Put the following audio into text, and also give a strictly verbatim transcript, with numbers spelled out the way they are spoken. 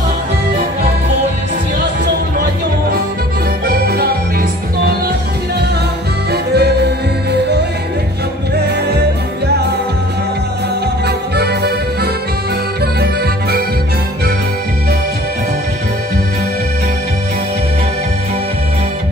La policía solo halló una pistola tirada, el dinero y déjame mirar.